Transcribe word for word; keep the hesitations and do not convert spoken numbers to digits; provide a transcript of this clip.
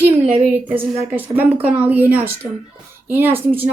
Kimle birliktesiniz arkadaşlar? Ben bu kanalı yeni açtım. Yeni açtığım için.